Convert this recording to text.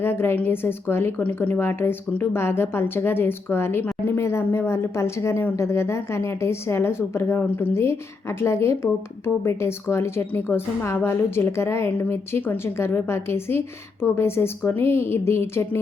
Grind చేసేసుకోవాలి. కొన్ని కొన్ని వాటర్ వేసుకుంటూ బాగా పల్చగా చేసుకోవాలి. బండి మీద అమ్మే వాళ్ళు పల్చగానే ఉంటుంది కదా, కానీ ఆ టేస్ట్ చాలా సూపర్గా ఉంటుంది. అట్లాగే పోపు పెట్టేసుకోవాలి చట్నీ కోసం. ఆవాలు, జీలకర్ర, ఎండుమిర్చి, కొంచెం కరివేపాకేసి పోపు వేసేసుకొని ఇది చట్నీ.